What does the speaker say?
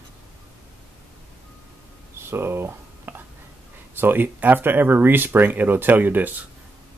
So after every respring, it'll tell you this.